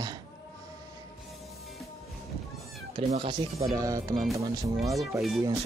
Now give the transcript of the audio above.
Terima kasih kepada teman-teman semua, Bapak Ibu yang